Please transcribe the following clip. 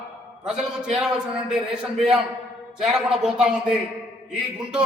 ప్రజలకు చేరవలసినటువంటి రేషన్ బియ్యం చేరకుండా పోతా ఉంది. ఈ గుంటూరు.